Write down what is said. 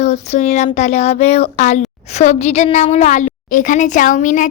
হস্য নিলাম, তাহলে হবে আলু। সবজিটার নাম হলো আলু। এখানে চাউমিন।